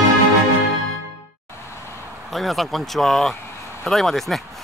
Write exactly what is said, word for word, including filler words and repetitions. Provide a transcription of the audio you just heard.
はい、皆さんこんにちは。ただいまですね。